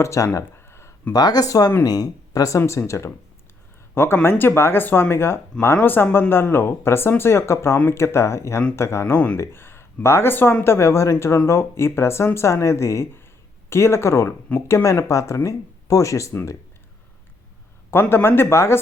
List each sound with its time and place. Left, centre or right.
0.0 s speech: left
0.5 s a sound: left
1.1 s speech: left
2.6 s speech: left
3.9 s speech: left
9.1 s speech: left
17.9 s speech: left